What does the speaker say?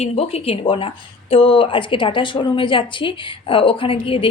কিনবো কি কিনবো না। তো আজকে টাটা শোরুমে যাচ্ছি, ওখানে গিয়ে।